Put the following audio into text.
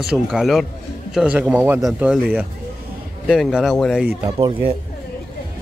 Hace un calor, yo no sé cómo aguantan todo el día. Deben ganar buena guita porque.